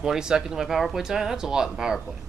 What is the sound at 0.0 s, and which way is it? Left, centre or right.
Speech, centre.